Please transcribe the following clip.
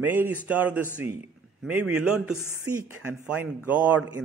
Mary, Star of the Sea, may we learn to seek and find God in